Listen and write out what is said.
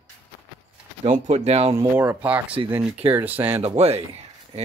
Don't put down more epoxy than you care to sand away.